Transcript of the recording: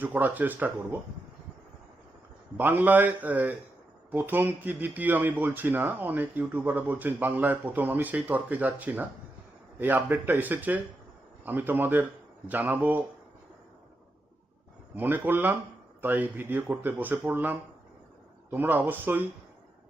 করার চেষ্টা করব। বাংলায় প্রথম কি দ্বিতীয় আমি বলছি না, অনেক ইউটিউবাররা বলছেন বাংলায় প্রথম, আমি সেই তর্কে যাচ্ছি না। এই আপডেটটা এসেছে, আমি তোমাদের জানাবো মনে করলাম, তাই ভিডিও করতে বসে পড়লাম। তোমরা অবশ্যই।